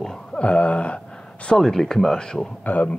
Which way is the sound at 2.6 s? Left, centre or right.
Left.